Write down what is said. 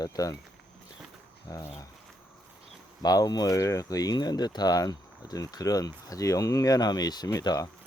어떤 마음을 읽는 듯한 어떤 그런 아주 영면함이 있습니다.